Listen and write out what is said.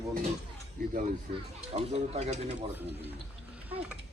বন্ধু ই লইছে, আমি তো টাকা দিনে পড়াশোনার জন্য।